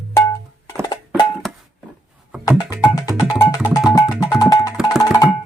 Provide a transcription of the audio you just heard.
(no speech)